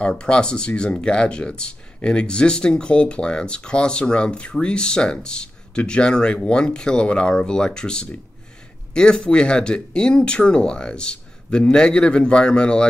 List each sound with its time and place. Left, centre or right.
0.2 s speech: centre